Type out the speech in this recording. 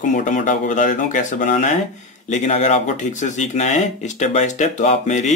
मोटा मोटा आपको बता देता हूँ कैसे बनाना है, लेकिन अगर आपको ठीक से सीखना है step by step तो आप मेरी।